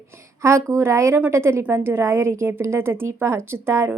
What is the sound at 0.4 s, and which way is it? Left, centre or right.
A woman's voice, right.